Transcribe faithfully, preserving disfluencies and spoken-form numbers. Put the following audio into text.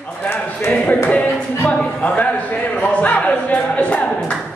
I'm not And ashamed. pretend, fuck it. I'm not ashamed, and I'm also I don't give a shit. It's happening.